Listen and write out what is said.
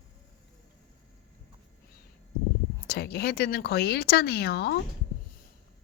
자, 여기 헤드는 거의 일자네요.